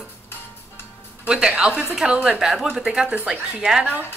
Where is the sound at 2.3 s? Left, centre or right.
Centre.